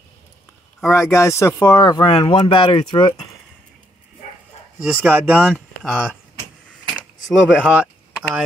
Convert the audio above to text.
Alright guys, so far I've ran one battery through it. Just got done. It's a little bit hot. I